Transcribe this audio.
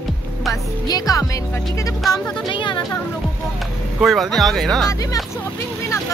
बस ये काम है इनका, ठीक है। जब काम था तो नहीं आना था हम लोगों को। कोई बात नहीं, आ गए ना। बाद में मैं अब शॉपिंग भी ना।